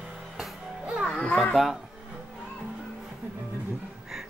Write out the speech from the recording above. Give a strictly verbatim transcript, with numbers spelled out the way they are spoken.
Bata.